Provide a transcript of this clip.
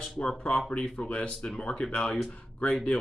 Score a property for less than market value. Great deal.